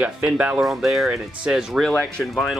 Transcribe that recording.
Got Finn Balor on there, and it says Real Action Vinyl.